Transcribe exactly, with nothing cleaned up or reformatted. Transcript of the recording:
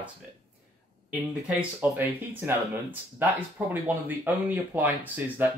Of it. In the case of a heating element, that is probably one of the only appliances that